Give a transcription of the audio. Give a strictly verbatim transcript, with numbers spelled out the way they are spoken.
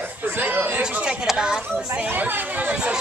And she's taking a bath in the sink. And so.